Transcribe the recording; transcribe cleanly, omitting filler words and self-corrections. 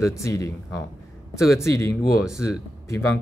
的 z 0啊，这个 z 0如果是平方。